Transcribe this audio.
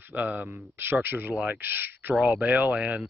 Structures like straw bale and